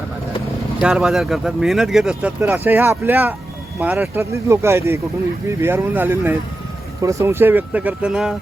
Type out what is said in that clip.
चार बाजार करतात, मेहनत घेत असतात. तर अशा ह्या आपल्या महाराष्ट्रातलीच लोकं आहेत, हे कुठून UP बिहारमधून आलेले नाहीत. थोडं संशय व्यक्त करताना.